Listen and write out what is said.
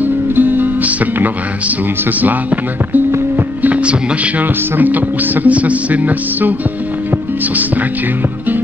Srpnové slunce zlátne, co našel jsem, to u srdce si nesu, co ztratil,